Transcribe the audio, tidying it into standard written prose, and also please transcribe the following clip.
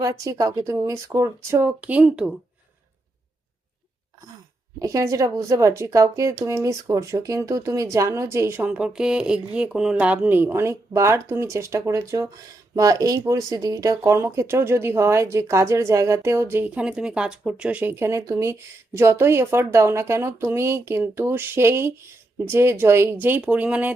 পাচ্ছি কাউকে তুমি মিস করছো, কিন্তু এখানে যেটা বুঝতে পারছি, কাউকে তুমি মিস করছো, কিন্তু তুমি জানো যে এই সম্পর্কে এগিয়ে কোনো লাভ নেই। অনেকবার তুমি চেষ্টা করেছো, বা এই পরিস্থিতিটা কর্মক্ষেত্রেও যদি হয়, যে কাজের জায়গাতেও যেইখানে তুমি কাজ করছো সেইখানে তুমি যতই এফর্ট দাও না কেন, তুমি কিন্তু সেই যেই পরিমাণে।